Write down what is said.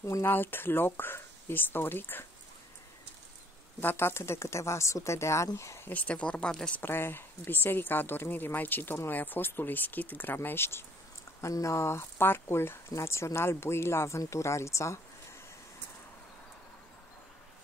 Un alt loc istoric, datat de câteva sute de ani, este vorba despre Biserica Adormirii Maicii Domnului a fostului Schit Grămești, în Parcul Național Buila Vânturarița.